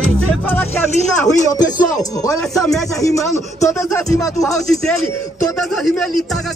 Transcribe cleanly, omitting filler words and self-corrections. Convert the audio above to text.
Você fala que a mina é ruim, ó pessoal, olha essa merda rimando. Todas as rimas do round dele, todas as rimas ele tá.